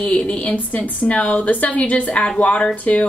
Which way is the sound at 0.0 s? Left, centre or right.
Left.